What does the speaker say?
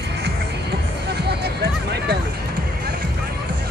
That's my belly.